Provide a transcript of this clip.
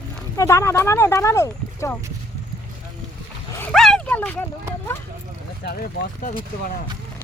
এ দাঁড়া দাঁড়া রে, দাঁড়া রে, চ। এই গেল গেল গেল। চালের বস্তা ধরতে পারে না।